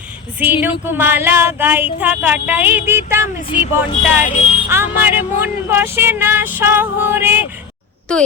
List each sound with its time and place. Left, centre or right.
0.3 s speech: centre
3.5 s music: centre
4.7 s speech: centre
8.1 s speech: centre